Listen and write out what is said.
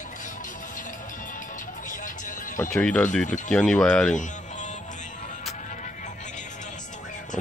Watch how you da do it. Look on the wiring.